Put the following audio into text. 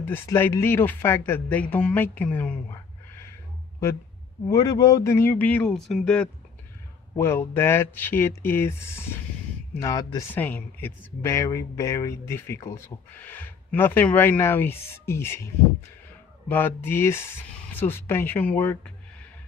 The slight little fact that they don't make it anymore. But what about the new Beetles and that? Well, that shit is not the same. It's very, very difficult. So nothing right now is easy. But this suspension work